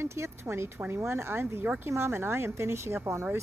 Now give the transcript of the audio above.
20th, 2021. I'm the Yorkie Mom and I am finishing up on row